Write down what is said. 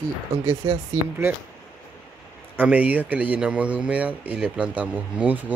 Aunque sea simple, a medida que le llenamos de humedad y le plantamos musgo.